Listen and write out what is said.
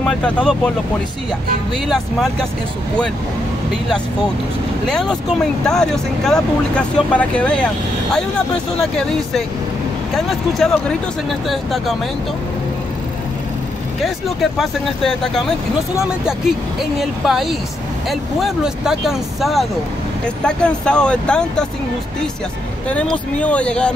Maltratado por los policías y vi las marcas en su cuerpo, vi las fotos. Lean los comentarios en cada publicación para que vean. Hay una persona que dice que han escuchado gritos en este destacamento. ¿Qué es lo que pasa en este destacamento? Y no solamente aquí, en el país. El pueblo está cansado de tantas injusticias. Tenemos miedo de llegar.